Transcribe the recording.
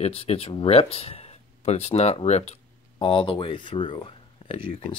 It's ripped, but it's not ripped all the way through, as you can